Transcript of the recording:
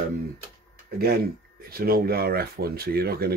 Again, it's an old RF one, so you're not going to